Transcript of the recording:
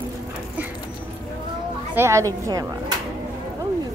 Say hi to the camera.